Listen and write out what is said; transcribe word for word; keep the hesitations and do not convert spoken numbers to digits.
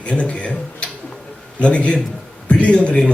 ಏನಕ್ಕೆ ನನಗೆ ಬಿಳಿ ಅಂದ್ರೆ ಏನು?